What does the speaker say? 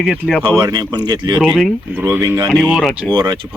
घेतली आपण. फवारणी पण घेतली होती. ग्रोविंग ग्रोविंग आणि ओराची. ओराची.